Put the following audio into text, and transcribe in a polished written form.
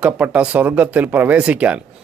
ക്കപ്പെട്ട സ്വർഗത്തിൽ പ്രവേശിക്കാൻ.